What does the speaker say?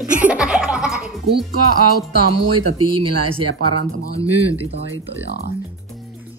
Kuka auttaa muita tiimiläisiä parantamaan myyntitaitojaan?